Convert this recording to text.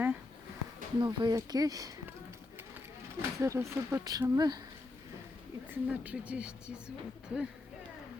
Nowe jakieś. Zaraz zobaczymy. I cena 30 zł.